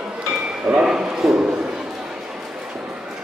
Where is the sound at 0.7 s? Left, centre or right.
Centre.